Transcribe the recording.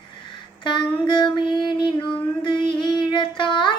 தங்கமேனி நொந்து ஈழத்தாய்.